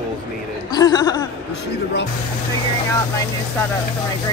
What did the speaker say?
Needed. I'm figuring out my new setup for my